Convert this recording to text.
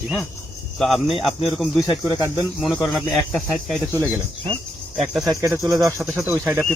হ্যাঁ, তো আপনি আপনি এরকম দুই সাইড করে কাটবেন। মনে করেন আপনি একটা সাইড কাইটে চলে গেলেন, হ্যাঁ, একটা সাইড কেটে চলে যাওয়ার সাথে সাথে ওই সাইড আপনি